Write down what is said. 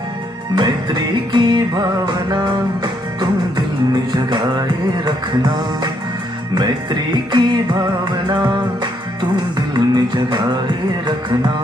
मैत्री की भावना तुम दिल में जगाए रखना, मैत्री की भावना तुम दिल में जगाए रखना।